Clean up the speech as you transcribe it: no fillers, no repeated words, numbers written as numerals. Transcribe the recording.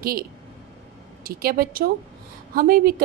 ठीक है बच्चों, हमें भी।